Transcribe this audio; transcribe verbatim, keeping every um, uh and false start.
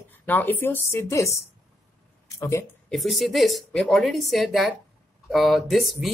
Now if you see this, okay, if you see this, we have already said that uh, this V.